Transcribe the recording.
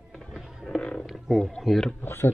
Oh, hirap buksan.